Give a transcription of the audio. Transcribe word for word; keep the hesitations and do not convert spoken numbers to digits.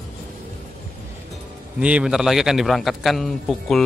Ini bentar lagi akan diberangkatkan pukul.